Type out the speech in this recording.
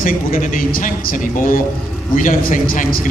Think we're going to need tanks anymore. We don't think tanks are going